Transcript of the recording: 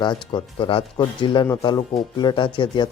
રાજકોટ. તો રાજકોટ જિલ્લાનો તાલુકો ઉપલેટા છે, ત્યાં.